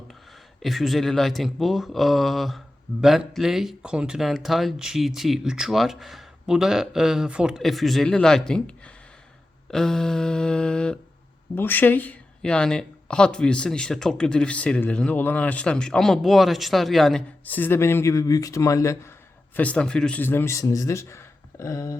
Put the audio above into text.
F-150 Lightning bu. Bentley Continental GT3 var. Bu da Ford F-150 Lightning. Bu şey yani Hot Wheels'ın işte Tokyo Drift serilerinde olan araçlarmış. Ama bu araçlar, yani siz de benim gibi büyük ihtimalle Fast and Furious izlemişsinizdir.